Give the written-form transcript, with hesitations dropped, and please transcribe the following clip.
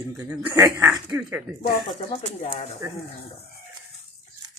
กินก็ยังหาอยู่เด้ บ่ ก็จะมาเป็นยาดอก บ่แม่นหยังดอก